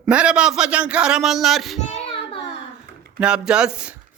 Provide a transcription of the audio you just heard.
Merhaba Afacan kahramanlar. Merhaba. Ne yapacağız?